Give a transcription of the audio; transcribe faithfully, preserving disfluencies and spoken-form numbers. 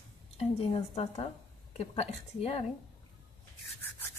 عندي هنا زطاطه كيبقى اختياري.